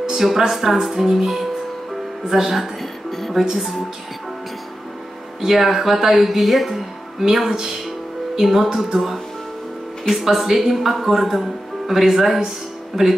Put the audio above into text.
Все пространство немеет, зажатое в эти звуки. Я хватаю билеты, мелочь и ноту до, и с последним аккордом врезаюсь в.